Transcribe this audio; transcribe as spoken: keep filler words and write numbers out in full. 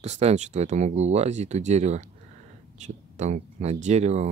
Постоянно что-то в этом углу лазит у дерева. Что-то там на дерево.